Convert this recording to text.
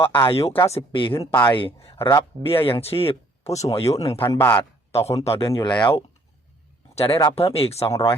อายุ 90 ปีขึ้นไป รับเบี้ยยังชีพผู้สูงอายุ 1,000 บาท ต่อคนต่อเดือนอยู่แล้ว จะได้รับเพิ่มอีก